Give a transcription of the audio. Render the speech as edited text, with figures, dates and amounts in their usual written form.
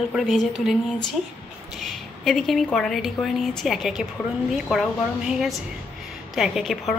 করে ভেজে তুলে নিয়েছি। এদিকে আমি কড়া রেডি করে নিয়েছি, একে একে ফোড়ন দিয়ে, কড়াও গরম হয়ে গেছে। তো একে একে ফোড়ন।